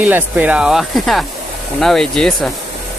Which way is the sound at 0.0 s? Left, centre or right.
Centre.